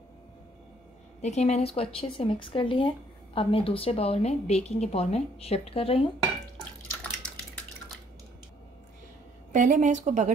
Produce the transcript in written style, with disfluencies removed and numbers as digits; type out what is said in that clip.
देखिए मैंने इसको अच्छे से मिक्स कर लिया है। अब मैं दूसरे बाउल में, बेकिंग के बाउल में शिफ्ट कर रही हूँ। पहले मैं इसको बगैर